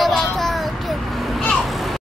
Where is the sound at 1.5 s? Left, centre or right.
Centre.